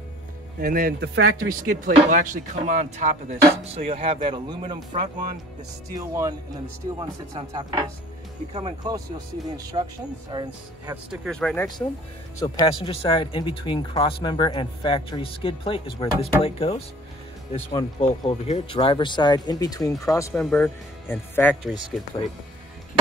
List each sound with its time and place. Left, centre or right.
0.6 s speech: right; by 11.0 s centre
11.1 s speech: centre
12.4 s speech: centre